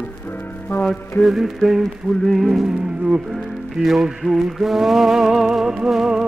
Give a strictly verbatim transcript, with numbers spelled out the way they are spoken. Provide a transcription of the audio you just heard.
Aquele tempo lindo que eu julgava.